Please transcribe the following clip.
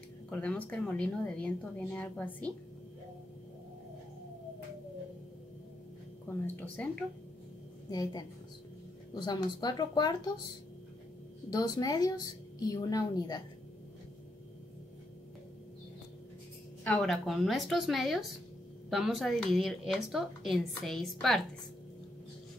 Recordemos que el molino de viento viene algo así, con nuestro centro, y ahí tenemos. Usamos 4 cuartos, 2 medios y una unidad. Ahora con nuestros medios vamos a dividir esto en 6 partes.